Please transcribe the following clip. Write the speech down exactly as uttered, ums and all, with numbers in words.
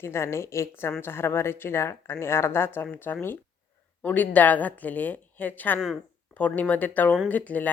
दाणे, एक चमचा हरभऱ्याची डाळ आणि अर्धा चमचा मी उडीद डाळ घातलेली आहे. हे छान फोडणीमध्ये तळून घेतलेलं.